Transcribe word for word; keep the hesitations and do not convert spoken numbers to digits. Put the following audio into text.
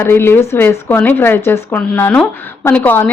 Curry leaves వేసుకొని fry చేసుకుంటున్నాను. మనకు ఆనియన్.